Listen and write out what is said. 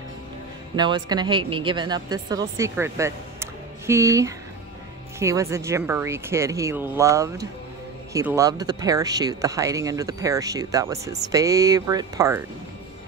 Noah's gonna hate me giving up this little secret, but he was a Gymboree kid. He loved the parachute, the hiding under the parachute. That was his favorite part.